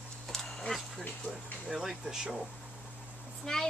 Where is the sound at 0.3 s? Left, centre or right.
Centre.